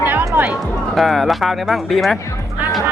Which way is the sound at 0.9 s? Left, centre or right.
Centre.